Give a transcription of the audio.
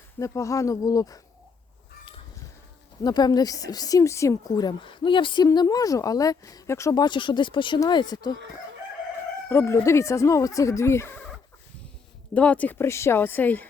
Непогано було б, напевне, всім-всім курям. Ну, я всім не можу, але якщо бачу, що десь починається, то роблю. Дивіться, знову цих два цих прища, оцей.